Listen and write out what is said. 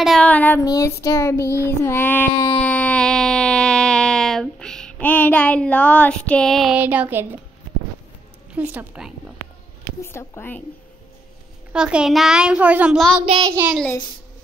On a Mr. Beast map, and I lost it. Okay, please stop crying, bro. Please stop crying. Okay, now for some block dash and list.